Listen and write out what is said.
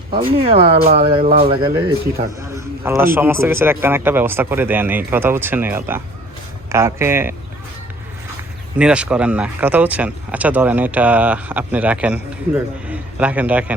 আপনি লাল লাগালে এটি থাক। আল্লাহ সমস্ত কিছুর একটা না একটা ব্যবস্থা করে দেন, এই কথা বলছেন, এই কথা কাকে নিরাশ করেন না, কথা বলছেন। আচ্ছা ধরেন এটা আপনি রাখেন, রাখেন, রাখেন।